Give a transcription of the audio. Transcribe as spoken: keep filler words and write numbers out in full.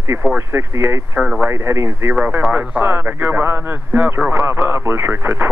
fifty-four sixty-eight, turn right heading zero five five. Go behind this. zero five five, Blue Streak fifty-four.